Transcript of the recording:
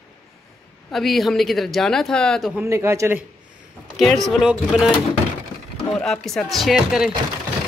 अभी हमने किधर जाना था तो हमने कहा चले कैट्स व्लॉग भी बनाएं और आपके साथ शेयर करें।